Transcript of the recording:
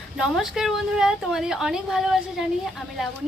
নমস্কার বন্ধুরা, তোমাদের অনেক ভালোবাসা জানিয়ে আমি লাবণী।